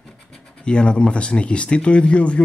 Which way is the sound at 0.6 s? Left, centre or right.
Centre.